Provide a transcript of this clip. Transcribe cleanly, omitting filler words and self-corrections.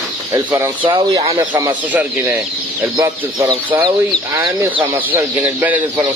الفرنساوي عامل 15 جنيه، البط الفرنساوي عامل 15 جنيه، البلد الفرنساوي.